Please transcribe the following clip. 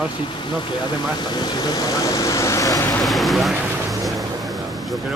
Sino que además también sirven para aumentar la seguridad en general. Yo creo.